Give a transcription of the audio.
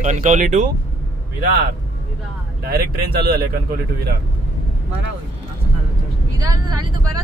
Kankavli to Virar direct train चालू झाली, Kankavli to Virar. बरा होईल असं झालं तर. विरार झाली तर बरा.